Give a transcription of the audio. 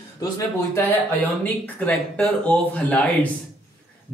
तो उसमें पूछता है ionic character of halides.